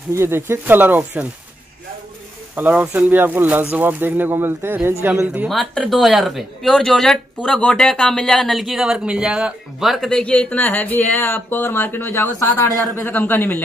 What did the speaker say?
ये देखिए colour option, colour option भी आपको लाजवाब देखने को मिलते हैं। रेंज क्या मिलती है? मात्र 2000 रुपए। प्योर जॉर्जेट, पूरा गोटे का काम मिल जाएगा, नलकी का वर्क मिल जाएगा। वर्क देखिए इतना हैवी है, आपको अगर मार्केट में जाओगे 7-8 हजार रुपए से कम का नहीं मिलने।